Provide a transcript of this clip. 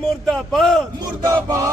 मुर्दाबाद। मुर्दाबाद।